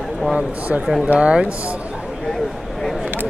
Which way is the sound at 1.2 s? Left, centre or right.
Right.